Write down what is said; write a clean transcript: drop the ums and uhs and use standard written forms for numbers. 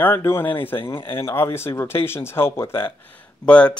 Aren't doing anything, and obviously rotations help with that. But